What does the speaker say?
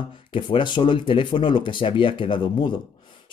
que fuera solo el teléfono lo que se había quedado mudo.